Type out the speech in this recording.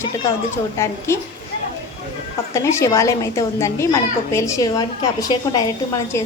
చుట్టుగా ఉంది చూడటానికి. పక్కనే శివాలయం అయితే ఉందండి. మనకు ఒకవేళ శివానికి అభిషేకం డైరెక్ట్ మనం.